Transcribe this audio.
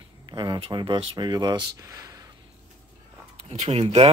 I don't know, 20 bucks, maybe less. Between that